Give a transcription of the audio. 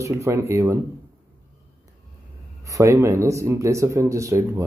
We'll find A1. 5 minus, in place of n just write 1.